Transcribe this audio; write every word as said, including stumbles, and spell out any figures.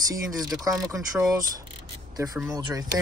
See, this is the climate controls, different modes right there.